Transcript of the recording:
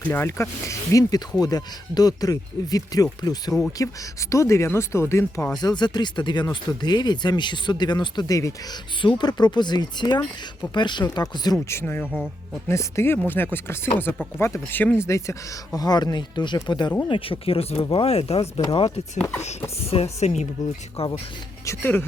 Лялька. Він підходить до 3, від 3 плюс років, 191 пазл за 399 замість 699. Супер пропозиція. По-перше, отак зручно його от нести, можна якось красиво запакувати. Взагалі, мені здається, гарний дуже подаруночок і розвиває, да, збирати це все самі би було цікаво. 4.